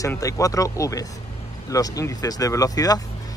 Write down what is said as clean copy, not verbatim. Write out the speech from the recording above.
64V, los índices de velocidad.